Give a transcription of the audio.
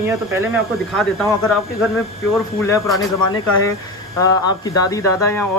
है। तो पहले मैं आपको दिखा देता हूँ, अगर आपके घर में प्योर फूल है, पुराने ज़माने का है, आपकी दादी दादा या।